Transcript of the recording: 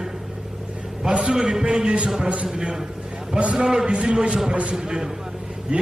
బస్సులు రిపేరింగ్ చేసే పరిస్థితి లేదు, బస్సులలో డీజిల్ పోసే పరిస్థితి లేదు.